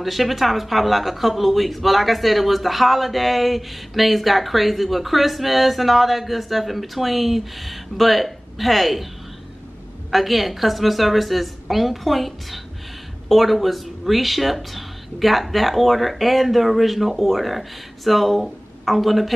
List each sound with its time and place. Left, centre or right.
0.0 s speech: centre
10.1 s speech: centre